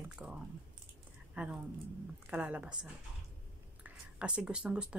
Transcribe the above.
Kung anong kalalabasan. Kasi gustong gusto.